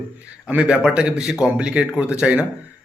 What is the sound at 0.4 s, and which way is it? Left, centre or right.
A man's voice, centre.